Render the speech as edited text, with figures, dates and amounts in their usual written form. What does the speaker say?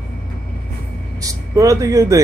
What are you doing?